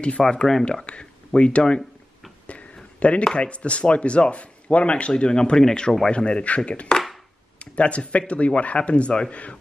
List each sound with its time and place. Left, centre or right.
0.2 s speech: centre
0.8 s speech: left
2.4 s a sound: left
3.3 s speech: left